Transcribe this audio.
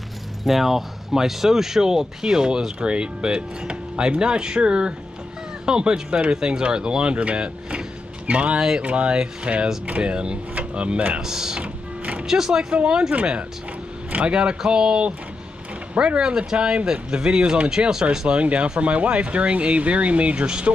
Now, my social appeal is great, but I'm not sure how much better things are at the laundromat. My life has been a mess. Just like the laundromat. I got a call right around the time that the videos on the channel started slowing down from my wife during a very major storm.